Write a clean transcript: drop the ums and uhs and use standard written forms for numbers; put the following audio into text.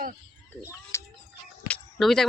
Namita.